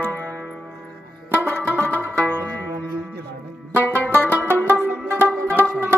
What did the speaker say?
(no speech)